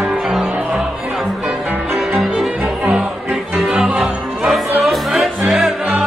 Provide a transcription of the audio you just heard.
Ова би дала, што се од вечера.